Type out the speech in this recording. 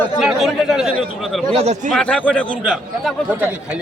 না, দড়িটা টানছেন কেন তোমরা তাহলে? মাথা কয়টা গরুটা?